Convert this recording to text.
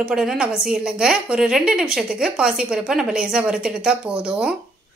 படணும்னு அவசியம் இல்லைங்க. ஒரு 2 நிமிஷத்துக்கு பாசிப்பருப்பை நம்ம லேசாக வறுத்தெடுத்தால் போதும்.